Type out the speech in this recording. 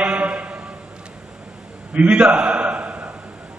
വിവിധ.